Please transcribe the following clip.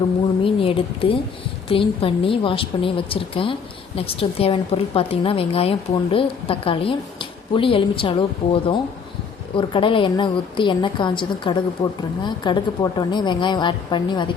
ஒரு 3 மீன் எடுத்து க்ளீன் பண்ணி வாஷ் பண்ணி வச்சுருக்கேன். நெக்ஸ்ட்டு தேவையான பொருள் பார்த்திங்கன்னா வெங்காயம், பூண்டு, தக்காளி, புளி எலுமிச்சை அளவு போதும். ஒரு கடையில் எண்ணெய் ஊற்றி எண்ணெய் காஞ்சதும் கடுகு போட்டுருங்க. கடுகு போட்டோடனே வெங்காயம் ஆட் பண்ணி வதக்கி.